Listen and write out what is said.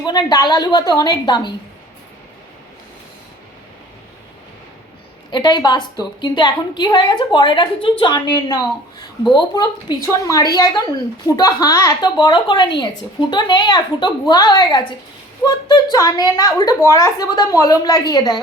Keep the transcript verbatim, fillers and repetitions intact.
জীবনের ডাল আলু ভাতে অনেক দামি, এটাই বাস্তব। কিন্তু এখন কি হয়ে গেছে, বরেরা কিছু জানে না। বউ পুরো পিছন মারিয়ে একদম ফুটো হাঁ এত বড় করে নিয়েছে, ফুটো নেই আর ফুটো গুহা হয়ে গেছে। কত জানে না, উল্টো বর আসলে বোধহয় মলম লাগিয়ে দেয়।